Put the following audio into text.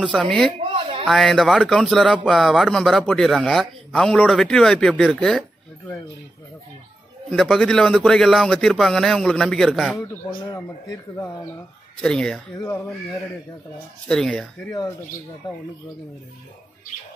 முனுசாமி இந்த ward கவுன்சிலராக ward மெம்பராக போட்டிடுறாங்க. அவங்களோட வெற்றி வாய்ப்பு எப்படி இருக்கு? இந்த பகுதியில் வந்து குறைகள்லாம் அவங்க தீர்ப்பாங்கன்னு உங்களுக்கு நம்பிக்கை இருக்கா? வீட்டு பொண்ணு நம்ம தீர்க்கு தான் ஆகணும். சரிங்க ஐயா. எதுவாக இருந்தாலும் நேரடியாக கேட்கலாம். சரிங்க ஐயா. தெரியாதவர்கிட்ட போய் கேட்டால் ஒன்றும் பிரயோஜனம் கிடையாது.